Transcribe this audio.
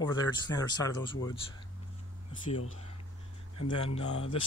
Over there, just on the other side of those woods, the field. And then this